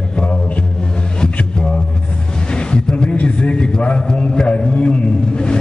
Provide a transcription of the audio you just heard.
Cláudia, com o tio Clóvis. E também dizer que guardo um carinho